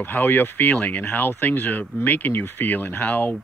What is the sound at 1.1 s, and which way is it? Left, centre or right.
Speech, left.